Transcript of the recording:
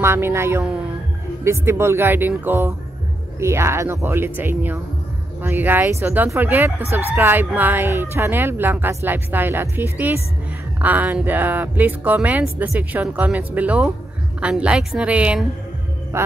Dumami na yung vegetable garden ko. Iaano ko ulit sa inyo. Okay guys, so don't forget to subscribe my channel, Blanca's Lifestyle at 50s. And please comments, the section comments below, and likes na rin.